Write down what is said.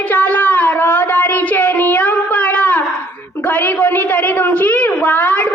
चाला, रहदारीचे नियम पाळा. घरी कोणीतरी तुमची वाट.